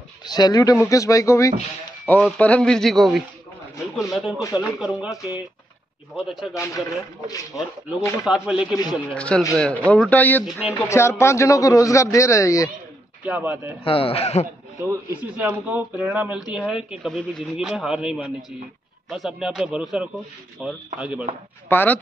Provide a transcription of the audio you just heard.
Salute है मुकेश भाई को भी और परमवीर जी को भी। बिल्कुल, मैं तो इनको सैल्यूट करूंगा कि ये बहुत अच्छा काम कर रहे हैं और लोगों को साथ में लेके भी चल रहे हैं। चल रहे हैं और उल्टा ये 4-5 जनों को रोजगार दे रहे हैं ये। क्या बात है। हाँ। तो इसी से हमको प्रेरणा मिलती है कि कभी भी ज़िंदगी में हार नहीं माननी चाहिए, बस अपने आप पे भरोसा रखो और आगे बढ़ो। भारत।